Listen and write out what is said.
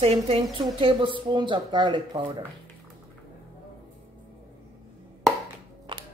Same thing, 2 tablespoons of garlic powder.